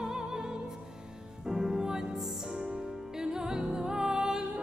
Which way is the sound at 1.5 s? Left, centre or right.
Right.